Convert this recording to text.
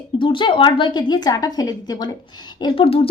দুর্জয় word বয়কে দিয়ে চাটা ফেলে দিতে বলে। এরপর দুর্জয়।